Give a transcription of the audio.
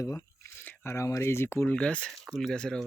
আর আমার এই যে কুল গাছ, কুল গাছের।